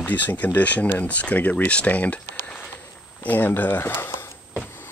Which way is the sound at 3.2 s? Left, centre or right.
Left.